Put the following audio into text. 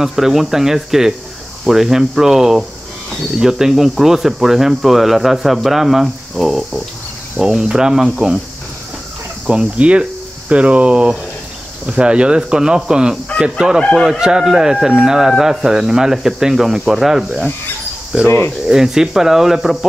Nos preguntan es que, por ejemplo, yo tengo un cruce, por ejemplo, de la raza Brahman o un Brahman con Gir, pero, o sea, yo desconozco qué toro puedo echarle a determinada raza de animales que tengo en mi corral, ¿verdad? Pero sí. En sí, para doble propósito.